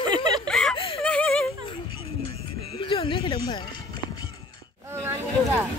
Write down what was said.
Video जायाखै ओमफ्राय।